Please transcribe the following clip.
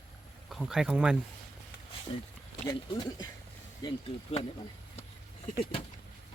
ของใครของมัน แย่งอื้อ แย่งเกิดเพื่อนได้ปะเนี่ย